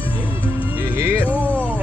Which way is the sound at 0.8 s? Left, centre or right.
Right.